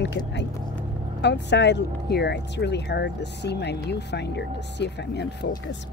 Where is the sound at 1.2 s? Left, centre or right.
Left.